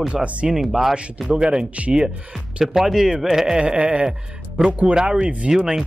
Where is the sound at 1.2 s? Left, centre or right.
Right.